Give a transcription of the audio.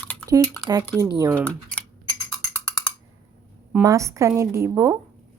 ঠিক একই নিয়ম, মাঝখানে দিব।